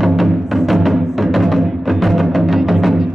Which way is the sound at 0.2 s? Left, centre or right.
Centre.